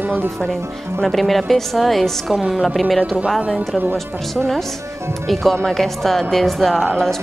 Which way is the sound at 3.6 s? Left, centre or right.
Right.